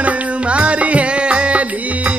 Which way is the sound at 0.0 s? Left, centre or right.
Right.